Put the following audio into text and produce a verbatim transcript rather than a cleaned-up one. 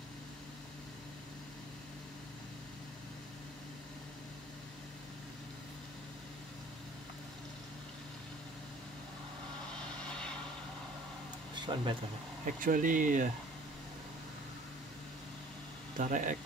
This one better. Actually, uh, DirectX.